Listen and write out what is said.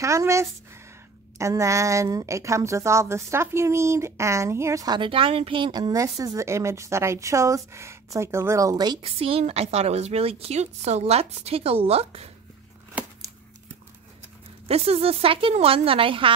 Canvas. And then it comes with all the stuff you need. And here's how to diamond paint. And this is the image that I chose. It's like a little lake scene. I thought it was really cute. So let's take a look. This is the second one that I have.